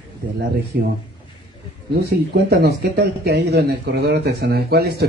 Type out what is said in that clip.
de la región. Lucy, cuéntanos, ¿qué tal te ha ido en el corredor artesanal? ¿Cuál es tu